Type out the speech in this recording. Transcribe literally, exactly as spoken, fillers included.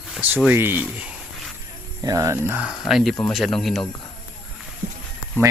Kasoy. Yan. Ay, hindi pa masyadong hinog. May